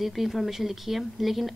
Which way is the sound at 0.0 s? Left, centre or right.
Centre.